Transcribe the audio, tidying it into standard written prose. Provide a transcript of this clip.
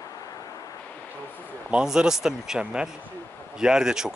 Manzarası da mükemmel. Yer de çok